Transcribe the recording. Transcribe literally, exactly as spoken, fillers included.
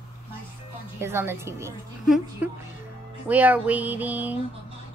Is on the T V. We are waiting.